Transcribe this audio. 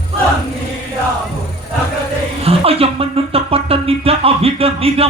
അയ്യമ്മനുട്ട പട്ടനിത അവിടെ നിര.